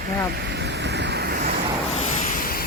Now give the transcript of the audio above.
นะครับ